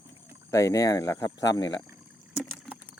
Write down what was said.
ได้แน่นี่แหละครับ ซ้ำนี่แหละ